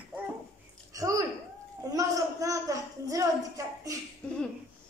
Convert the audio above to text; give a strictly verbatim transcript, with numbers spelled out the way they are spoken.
حول المغزى بتاعنا تحت، انزلوا اديك.